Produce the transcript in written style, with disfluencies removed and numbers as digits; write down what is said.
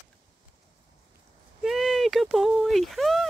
Yay, good boy. Hi.